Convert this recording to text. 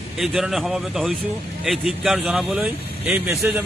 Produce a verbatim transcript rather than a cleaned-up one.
এই ধৰণে সমবেত হৈছোঁ এই ধিক্কাৰ জনাবলৈ, এই মেছেজ।